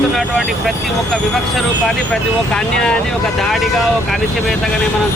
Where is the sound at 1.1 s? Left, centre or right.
Centre.